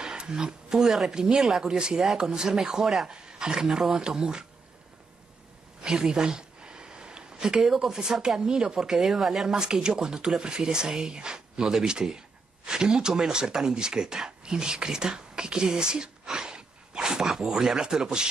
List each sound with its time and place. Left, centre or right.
0.0 s a sound: centre
1.1 s speech: centre
3.1 s speech: centre
5.8 s a sound: centre
7.3 s speech: centre
9.6 s speech: centre